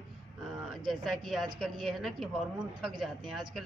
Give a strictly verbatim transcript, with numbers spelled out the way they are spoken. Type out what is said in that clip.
जैसा कि आजकल ये है ना कि हार्मोन थक जाते हैं आजकल।